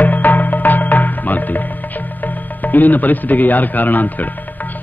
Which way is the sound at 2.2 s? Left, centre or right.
Left.